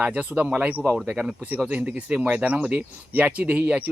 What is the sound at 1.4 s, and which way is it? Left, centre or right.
Speech, right.